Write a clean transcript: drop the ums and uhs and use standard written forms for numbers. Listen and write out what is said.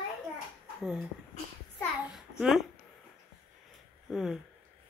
Ừ. Ừ.